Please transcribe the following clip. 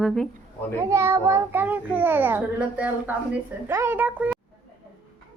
অনেক আমি খুলে দাও। শরীরে তেল টান দিছে। না, এটা খুলে।